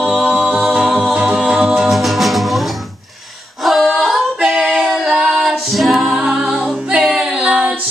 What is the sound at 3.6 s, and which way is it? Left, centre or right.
Singing, centre.